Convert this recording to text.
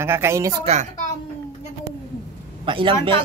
Nakakainis ka. Pailang.